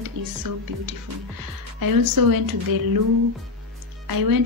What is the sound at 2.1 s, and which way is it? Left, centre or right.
Speech, right.